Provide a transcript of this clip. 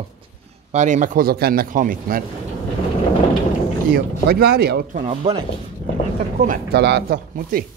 Várj, én meg hozok ennek hamit, mert... Jó. Vagy várja, ott van abban egy. Hát akkor megtalálta, muti.